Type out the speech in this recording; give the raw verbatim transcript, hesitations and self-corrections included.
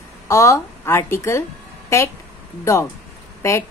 A article, pet dog. Pet.